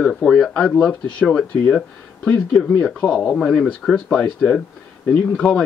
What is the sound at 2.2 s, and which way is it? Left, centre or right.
Speech, centre.